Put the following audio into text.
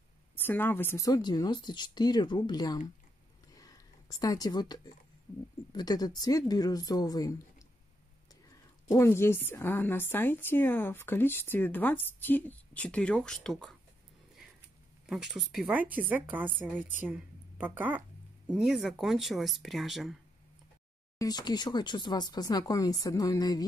Цена 894 рубля. Кстати, вот этот цвет бирюзовый, он есть на сайте в количестве 24 штук. Так что успевайте, заказывайте, пока не закончилась пряжа. Девочки, еще хочу с вас познакомить с одной новинкой.